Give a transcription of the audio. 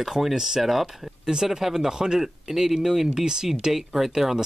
The coin is set up. Instead of having the 180 million BC date right there on the